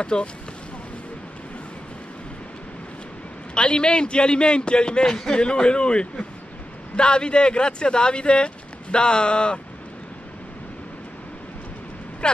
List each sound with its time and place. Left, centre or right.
0.0 s a man's voice: left
3.5 s a man's voice: left